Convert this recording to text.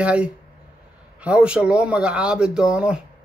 Yahay hawsha loo magacaabi doono.